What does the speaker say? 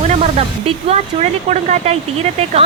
ന്യൂനമർദ്ദം. ഡിറ്റ്വാ ചുഴലിക്കൊടുങ്കാറ്റായി തീരത്തേക്ക്.